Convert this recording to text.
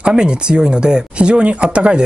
雨に強いので非常にあったかいです。